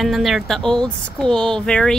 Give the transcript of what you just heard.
And then there's the old school, very